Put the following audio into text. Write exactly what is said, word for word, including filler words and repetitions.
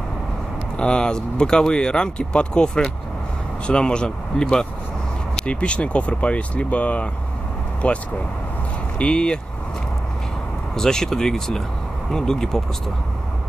А, боковые рамки под кофры. Сюда можно либо тряпичные кофры повесить, либо пластиковые. И защита двигателя. Ну, дуги попросту.